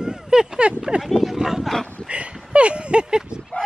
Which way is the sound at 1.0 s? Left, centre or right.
Centre.